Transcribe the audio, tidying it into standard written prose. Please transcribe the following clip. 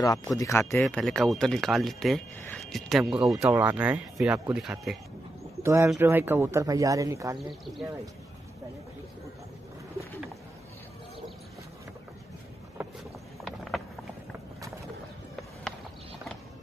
आपको दिखाते हैं, पहले कबूतर निकाल लेते हैं जितने हमको कबूतर उड़ाना है, फिर आपको दिखाते हैं। तो यहाँ पे भाई कबूतर भाई जा रहे हैं निकालने, ठीक है भाई। पहले।